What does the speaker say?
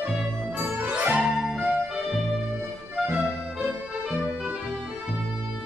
(no speech)